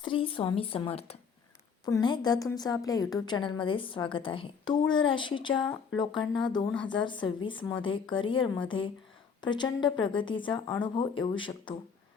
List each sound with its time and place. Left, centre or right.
0.0 s a woman's voice: left